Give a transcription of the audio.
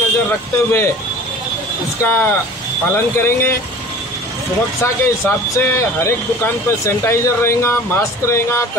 नज़र रखते हुए उसका पालन करेंगे। सुरक्षा के हिसाब से हर एक दुकान पर सैनिटाइजर रहेगा, मास्क रहेगा।